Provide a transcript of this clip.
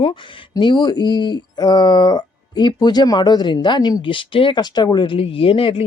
ನೀವು ಈ ಪೂಜೆ ಮಾಡೋದ್ರಿಂದ ನಿಮ್ಗೆ ಎಷ್ಟೇ ಕಷ್ಟಗಳಿರಲಿ, ಏನೇ ಇರಲಿ.